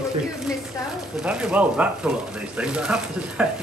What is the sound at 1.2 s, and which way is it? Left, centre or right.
Speech, centre.